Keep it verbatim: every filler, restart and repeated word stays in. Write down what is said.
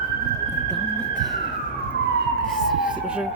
Там от вже.